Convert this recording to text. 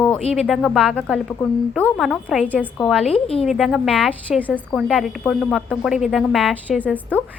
ఈ విధంగా బాగా కలుపుకుంటూ మనం ఫ్రై చేసుకోవాలి. ఈ విధంగా మ్యాష్ చేసేసుకోండి. అరటిపండు మొత్తం కూడా ఈ విధంగా మ్యాష్ చేసేస్తూ.